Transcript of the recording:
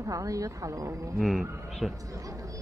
堂的一个塔楼。嗯，是。